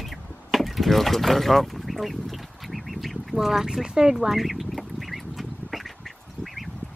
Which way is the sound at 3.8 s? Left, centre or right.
Centre.